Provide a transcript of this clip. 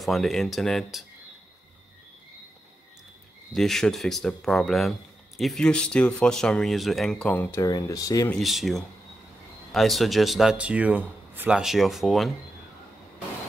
On the internet. This should fix the problem. If you still for some reason encountering the same issue, I suggest that you flash your phone.